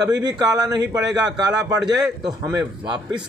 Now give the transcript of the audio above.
कभी भी काला नहीं पड़ेगा, काला पड़ जाए तो हमें वापस।